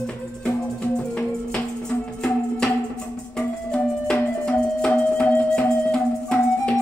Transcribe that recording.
(no speech)